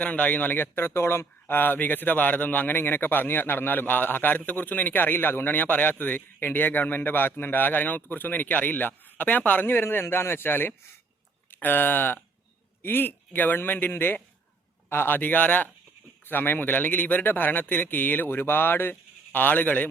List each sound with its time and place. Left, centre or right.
0.0 s a man's voice: left
1.5 s a man's voice: left